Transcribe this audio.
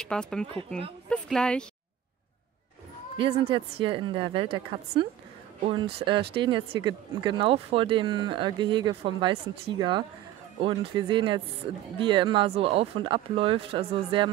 Spaß beim Gucken. Bis gleich! Wir sind jetzt hier in der Welt der Katzen und stehen jetzt hier genau vor dem Gehege vom weißen Tiger. Und wir sehen jetzt, wie er immer so auf und ab läuft, also sehr